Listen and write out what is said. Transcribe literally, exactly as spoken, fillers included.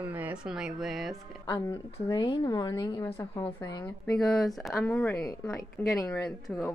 Mess on my desk. And today in the morning it was a whole thing because I'm already like getting ready to go.